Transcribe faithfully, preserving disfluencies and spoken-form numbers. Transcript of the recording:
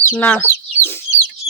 না।